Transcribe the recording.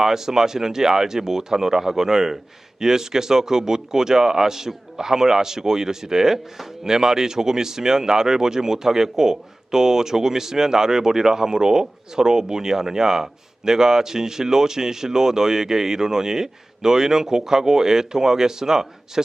말씀하시는지 알지 못하노라 하거늘 예수께서 그 묻고자 함을 아시고 이르시되 내 말이 조금 있으면 나를 보지 못하겠고 또 조금 있으면 나를 보리라 함으로 서로 문의하느냐? 내가 진실로 진실로 너희에게 이르노니 너희는 곡하고 애통하겠으나.